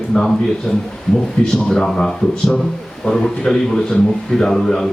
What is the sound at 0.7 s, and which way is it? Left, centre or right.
Speech, centre.